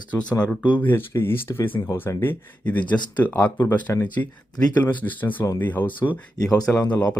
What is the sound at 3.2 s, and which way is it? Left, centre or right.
Speech, left.